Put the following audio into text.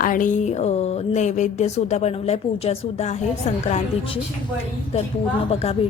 आणि नैवेद्यसुद्धा बनवला आहे, पूजासुद्धा आहे संक्रांतीची. तर पूर्ण बघा.